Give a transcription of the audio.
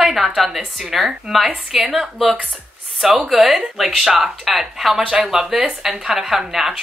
I not done this sooner? My skin looks so good. Like shocked at how much I love this and kind of how natural.